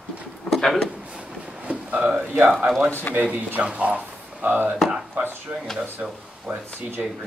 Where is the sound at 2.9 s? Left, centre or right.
Left.